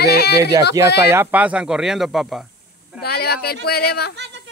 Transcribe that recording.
Desde aquí hasta allá pasan corriendo, papá. Dale, va que él puede, va.